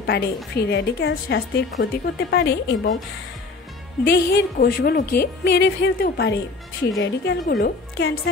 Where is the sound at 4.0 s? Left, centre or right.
Left.